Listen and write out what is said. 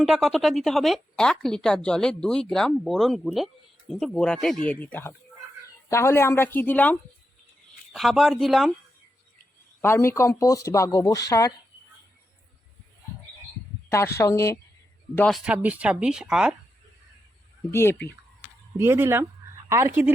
কতটা দিতে হবে? 1 লিটার জলে 2 গ্রাম বোরন গুলে কিন্তু গোড়াতে দিয়ে দিতে হবে। তাহলে আমরা কি দিলাম? খাবার দিলাম, ভার্মিকম্পোস্ট বা গোবর সার, তার সঙ্গে 10-26-26 আর ডিএপি দিয়ে দিলাম। আর কি দিলাম?